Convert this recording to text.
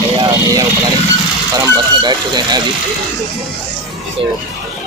या नहीं है वो पता नहीं, पर हम बस में बैठ चुके हैं अभी। तो।